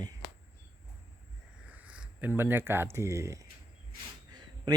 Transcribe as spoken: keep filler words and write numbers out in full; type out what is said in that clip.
เป็นบรรยากาศที่